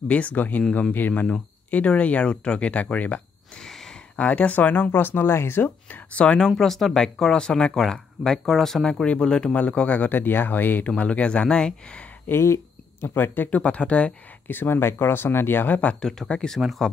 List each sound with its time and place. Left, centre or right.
0.1 s speech: left
1.2 s speech: left
3.5 s a sound: centre
4.2 s speech: left
6.5 s speech: centre
8.8 s speech: centre; by 10.9 s left
11.0 s speech: left
12.3 s speech: left
13.1 s speech: left
13.5 s speech: left
14.5 s speech: left
16.0 s speech: centre
16.5 s speech: centre